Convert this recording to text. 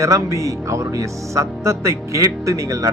நிரம்பி அவருடைய சத்தத்தை கேட்டு நீங்கள்.